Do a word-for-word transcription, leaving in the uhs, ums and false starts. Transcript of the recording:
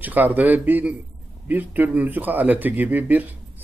Çıkardığı bir, bir tür müzik aleti gibi bir.